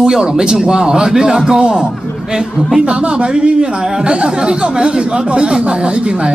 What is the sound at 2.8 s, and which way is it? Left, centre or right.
Speech, right.